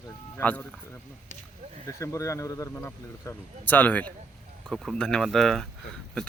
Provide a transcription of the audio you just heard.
जानेवारी, आपलं डिसेंबर जानेवारी दरम्यान आपल्याकडे चालू होतं. चालू होईल. खूप खूप धन्यवाद.